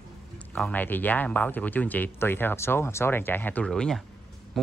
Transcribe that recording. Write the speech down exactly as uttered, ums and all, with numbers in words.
Con này thì giá em báo cho cô chú anh chị tùy theo hộp số, hộp số đang chạy hai tua rưỡi nha.